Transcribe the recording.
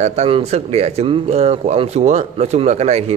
Tăng sức đẻ trứng của ong chúa. Nói chung là cái này thì.